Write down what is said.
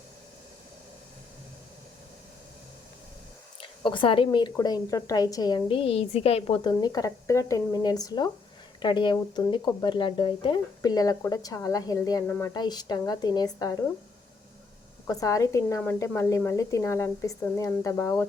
ఒకసారి మీరు కూడా ఇంట్లో ట్రై చేయండి, ఈజీగా అయిపోతుంది. కరెక్ట్గా 10 మినిట్స్లో రెడీ అవుతుంది కొబ్బరి లడ్డు అయితే. పిల్లలకు కూడా చాలా హెల్దీ అన్నమాట, ఇష్టంగా తినేస్తారు. ఒకసారి తిన్నామంటే మళ్ళీ మళ్ళీ తినాలనిపిస్తుంది, అంత బాగా.